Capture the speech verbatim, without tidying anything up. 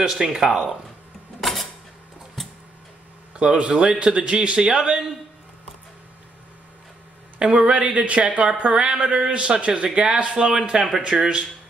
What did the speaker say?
Existing column. Close the lid to the G C oven, and we're ready to check our parameters such as the gas flow and temperatures.